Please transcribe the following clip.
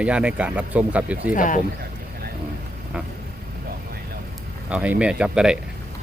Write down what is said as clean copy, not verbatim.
ญาณในการรับชมครับ FC ครับผม อ่ะ เอาให้แม่จับก็ได้